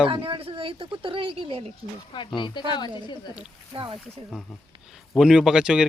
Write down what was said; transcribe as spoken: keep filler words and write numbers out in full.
आणि सुद्धा इथं कुत्रंही गेलेले की. गावाच्या शेजारी. हां हां वन विभागाचे वगैरे.